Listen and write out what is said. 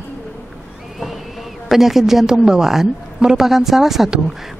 Penyakit jantung bawaan merupakan salah satu